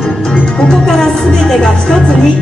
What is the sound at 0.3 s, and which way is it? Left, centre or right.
Speech, centre.